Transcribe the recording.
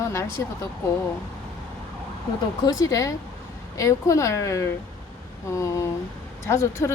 날씨도 덥고, 그리고 또 거실에 에어컨을 자주 틀어.